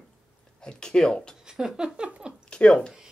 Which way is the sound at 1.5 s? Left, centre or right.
Centre.